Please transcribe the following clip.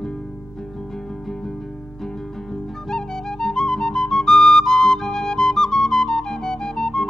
(no speech)